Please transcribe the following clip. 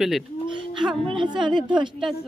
পেলেন? আমরা 10:30।